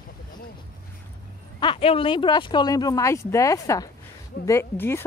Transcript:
Ah, eu lembro, acho que eu lembro mais disso.